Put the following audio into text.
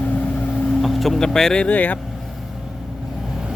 เอาชมกันไปเรื่อยๆครับ